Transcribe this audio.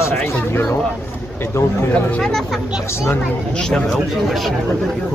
Très violent. Et donc خصنا نجتمعوا باش.